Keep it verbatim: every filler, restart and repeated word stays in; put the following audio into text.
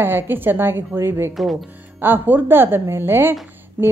ಹಾಕಿ ಚೆನ್ನಾಗಿ ಹುರಿಬೇಕು. ಆ ಹುರಿದಾದ ಮೇಲೆ ನೀವು.